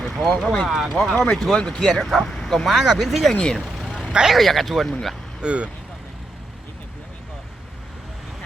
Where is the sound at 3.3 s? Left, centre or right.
Left.